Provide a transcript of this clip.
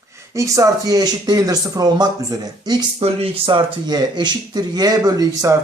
X artı y eşit değildir 0 olmak üzere. X bölü x artı y eşittir y bölü x artı